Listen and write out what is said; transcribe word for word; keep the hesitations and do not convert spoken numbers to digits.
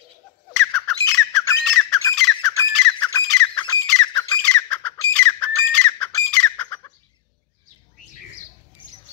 (no speech)